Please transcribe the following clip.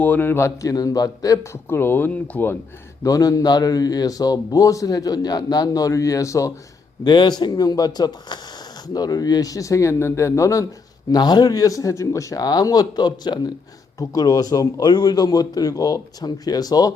구원을 받기는 받되 부끄러운 구원. 너는 나를 위해서 무엇을 해줬냐? 난 너를 위해서 내 생명 바쳐 다 너를 위해 희생했는데 너는 나를 위해서 해준 것이 아무것도 없지 않는, 부끄러워서 얼굴도 못 들고 창피해서.